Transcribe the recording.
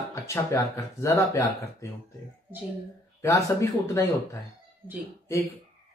अच्छा प्यार करते, ज्यादा प्यार करते होते हैं। जी। प्यार सभी को उतना ही होता है। जी। एक।